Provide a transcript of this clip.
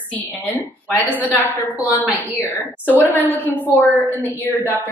CN. Why does the doctor pull on my ear? So what am I looking for in the ear, Dr.